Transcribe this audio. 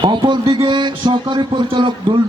অপরদিকে সহকারী পরিচালক।